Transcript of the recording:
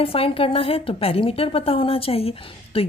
Find करना है तो पेरीमीटर पता होना चाहिए। तो।